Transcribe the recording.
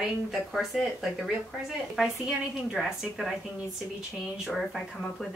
The corset, like the real corset. If I see anything drastic that I think needs to be changed, or if I come up with